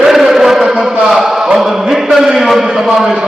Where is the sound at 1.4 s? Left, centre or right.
Centre.